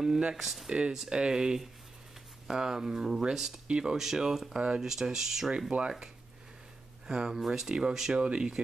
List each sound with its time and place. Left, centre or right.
0.4 s speech: centre
3.6 s speech: centre
3.9 s speech: centre
5.7 s speech: centre
7.1 s speech: centre